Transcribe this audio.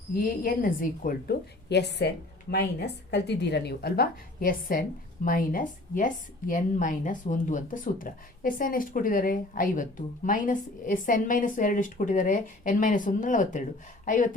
A n is equal to S n minus, ಕಲ್ತಿದ್ದೀರಾ ನೀವು ಅಲ್ವಾ? S n minus S n minus 1 ಅಂತ ಸೂತ್ರ. S N ಎಷ್ಟು ಕೊಟ್ಟಿದ್ದಾರೆ? 50. Minus S N minus 2 ಎಷ್ಟು ಕೊಟ್ಟಿದ್ದಾರೆ? N minus 1 42. 50.